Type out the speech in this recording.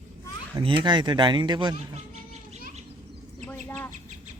आणि हे काय इथं डायनिंग टेबल? बैला.